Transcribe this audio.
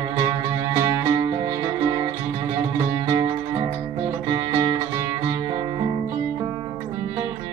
(no speech)